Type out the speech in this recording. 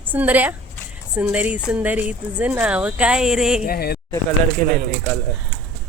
सुंदर्या, सुंदरी, सुंदरी, तुझं नाव काय रे? कलर केले, कलर.